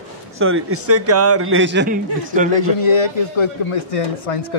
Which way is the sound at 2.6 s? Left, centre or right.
Left.